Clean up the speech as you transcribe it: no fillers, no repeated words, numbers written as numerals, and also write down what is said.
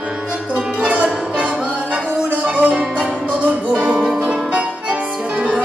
Con tanta amargura, con tanto dolor, si a tu